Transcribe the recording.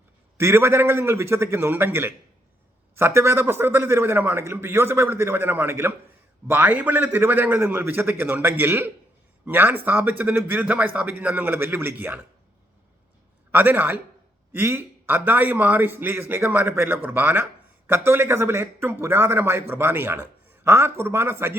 തിരുവചനങ്ങൾ നിങ്ങൾ വിശ്വസിക്കുന്നുണ്ടെങ്കിൽ, സത്യവേദ പുസ്തകത്തിലെ തിരുവചനമാണെങ്കിലും POC Bible തിരുവചനമാണെങ്കിലും ബൈബിളിലെ തിരുവചനങ്ങൾ നിങ്ങൾ വിശ്വസിക്കുന്നുണ്ടെങ്കിൽ ഞാൻ സ്ഥാപിച്ചതിന് വിരുദ്ധമായി സ്ഥാപിക്കാൻ ഞാൻ നിങ്ങളെ വെല്ലുവിളിക്കുകയാണ്. അതിനാൽ ഈ അദ്ദായി മാറി സ്ലീഹന്മാരുടെ പേരിലെ കുർബാന കത്തോലിക്ക സഭയിലെ ഏറ്റവും പുരാതനമായ കുർബാനയാണ്. ആ കുർബാന.